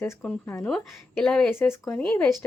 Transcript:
వేసేసుకుంటున్నాను. ఇలా వేసేసుకొని.